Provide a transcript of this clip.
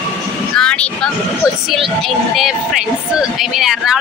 ആണ് ഇപ്പം കൊച്ചിയിൽ എന്റെ friends, I mean Ernakulam.